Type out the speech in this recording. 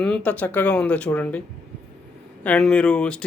ఎంత చక్కగా ఉందో చూడండి. అండ్ మీరు.